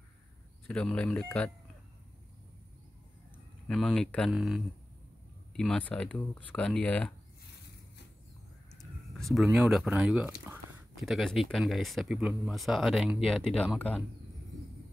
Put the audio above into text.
Sudah mulai mendekat. Memang ikan dimasak itu kesukaan dia ya. Sebelumnya udah pernah juga kita kasih ikan guys, tapi belum dimasak, ada yang dia tidak makan.